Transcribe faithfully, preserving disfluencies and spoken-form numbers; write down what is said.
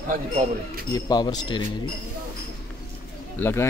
हाँ जी, पावर। ये power steering है जी, लगाए।